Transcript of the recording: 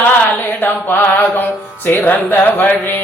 ஆலிடம் பாகம் சிறந்த வழி.